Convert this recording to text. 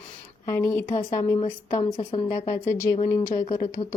आणि इथं असं आम्ही मस्त आमचं संध्याकाळचं जेवण एन्जॉय करत होतो.